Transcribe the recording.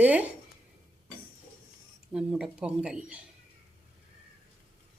നമ്മുടെ പൊങ്കൽ.